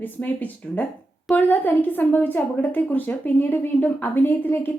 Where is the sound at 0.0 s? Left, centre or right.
Left.